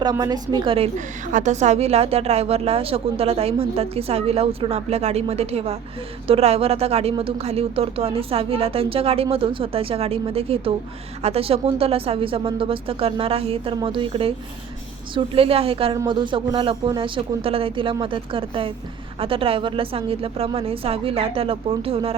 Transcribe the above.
प्रमाणेच मी करेल. आता सावीला त्या ड्रायव्हरला शकुंतला ताई म्हणतात की सावीला उचलून आपल्या गाडीमध्ये ठेवा. तो ड्रायव्हर आता गाडीमधून खाली उतरतो आणि सावीला त्यांच्या गाडीमधून स्वतःच्या गाडीमध्ये घेतो. आता शकुंतला सावीचा बंदोबस्त करणार आहे, तर मधू इकडे सुटलेले आहे, कारण मधूचा गुन्हा लपवण्यास शकुंतला ताई तिला मदत करतायत. आता ड्रायव्हरला सांगितल्याप्रमाणे सावीला त्या लपवून ठेवणार.